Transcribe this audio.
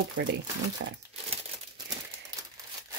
Pretty. Okay.